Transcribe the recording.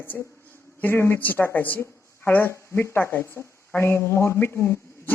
हिरवी मिरची टाकायची, हळद, मीठ टाकायचं आणि मीठ.